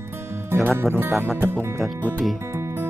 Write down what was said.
Dengan bahan utama tepung beras putih.